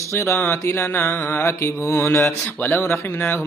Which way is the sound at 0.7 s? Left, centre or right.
Left.